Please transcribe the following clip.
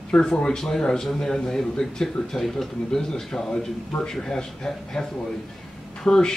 3 or 4 weeks later, I was in there, and they have a big ticker tape up in the business college, and Berkshire Hathaway per